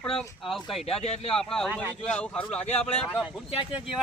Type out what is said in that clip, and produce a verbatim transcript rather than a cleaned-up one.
આપણે આવું કઈઢા છે એટલે આપણે આવું બધું જોઈએ, આવું સારું લાગે આપણે. ફૂટ્યા છે જેવા.